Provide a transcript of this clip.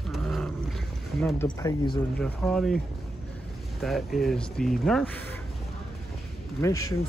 Another Peggy's on Jeff Hardy. That is the Nerf Mission.